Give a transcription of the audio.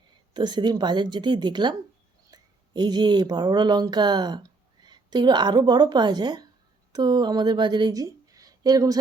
তো সেদিন বাজার যেতেই দেখলাম এই যে বড় বড় লঙ্কা, তো এগুলো আরও বড় পাওয়া যায়। তো আমাদের বাজারে এই যে এরকম।